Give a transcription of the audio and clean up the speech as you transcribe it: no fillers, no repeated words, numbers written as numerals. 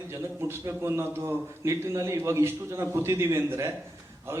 ಜನಕ್ಕೆ ಮುಟ್ಟಿಸ್ಬೇಕು ಅನ್ನೋದು ನಿಟ್ಟಿನಲ್ಲಿ ಇವಾಗ ಇಷ್ಟು ಜನ ಕೂತಿದ್ದೀವಿ ಅಂದರೆ.